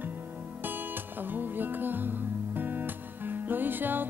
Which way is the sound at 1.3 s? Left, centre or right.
Right.